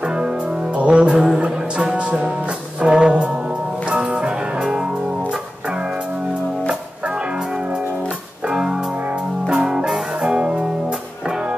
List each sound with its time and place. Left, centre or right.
0.8 s music: right
8.5 s music: centre